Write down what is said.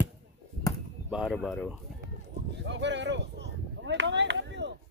Bárbaro.